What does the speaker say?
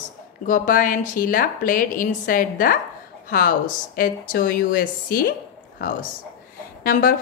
Gopa and Sheila played inside the house. HOUSE, house. Number